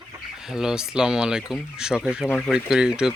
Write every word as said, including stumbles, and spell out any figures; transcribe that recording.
Hello, আসসালামু আলাইকুম। শখের খামার ফরিদপুর ইউটিউব।